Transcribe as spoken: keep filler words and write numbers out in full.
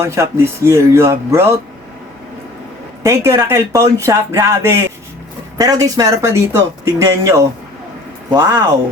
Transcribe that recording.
Shop this year. You have brought. Thank you, Raquel Pawn Shop. Grabe. Pero guys, meron pa dito. Tignan nyo, oh. Wow!